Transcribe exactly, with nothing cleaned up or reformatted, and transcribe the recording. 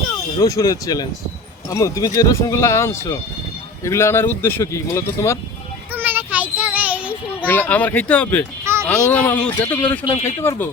রসুনের চ্যালেঞ্জ। আম্মু, তুমি যে রসুনগুলো আনছো, এগুলো আনার উদ্দেশ্য কি মূলত তোমার? তোমার খাইতে হবে এই রসুন। এগুলো আমার খাইতে হবে? আল্লাহ মাহবুব, এতগুলো রসুন আমি খাইতে পারবো?